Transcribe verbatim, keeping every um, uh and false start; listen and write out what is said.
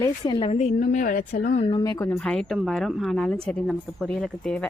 மலேசியனில் வந்து இன்னுமே விளைச்சலும் இன்னுமே கொஞ்சம் ஹைட்டும் வரும். ஆனாலும் சரி, நமக்கு பொரியலுக்கு தேவை.